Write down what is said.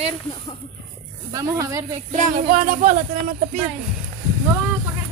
Vamos a ver de quién. Cojan la bola, tenemos tapita. No van a correr.